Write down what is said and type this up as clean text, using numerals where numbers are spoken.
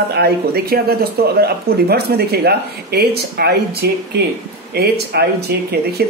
आई को। देखिए अगर दोस्तों अगर आपको रिवर्स में देखिएगा HIJK, HIJK, देखिए।